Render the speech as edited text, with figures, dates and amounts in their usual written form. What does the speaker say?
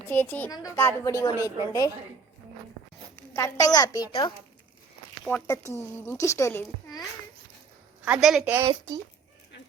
ചേച്ചി കാപ്പിപ്പൊടിയും കൊണ്ട് വരുന്നുണ്ട്. കട്ടൻ കാപ്പി കേട്ടോ. പൊട്ടത്തി, എനിക്കിഷ്ടമല്ലേ ഇത്. അതല്ലേ ടേസ്റ്റി.